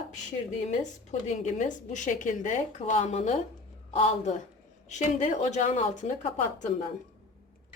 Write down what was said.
Pişirdiğimiz pudingimiz bu şekilde kıvamını aldı. Şimdi ocağın altını kapattım ben.